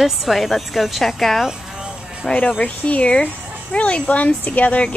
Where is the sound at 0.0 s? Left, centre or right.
Centre.